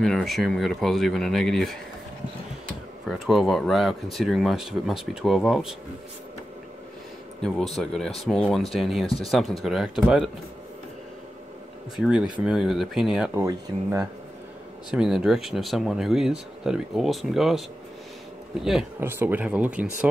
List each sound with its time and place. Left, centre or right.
0.0 s speech: centre
3.1 s speech: centre
7.4 s speech: centre
12.4 s speech: centre